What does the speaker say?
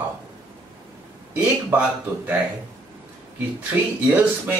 हो। एक बात तो तय है कि 3 इयर्स में।